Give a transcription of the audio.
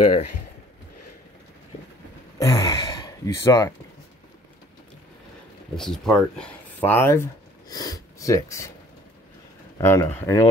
There. You saw it. This is part 5, 6. I don't know. I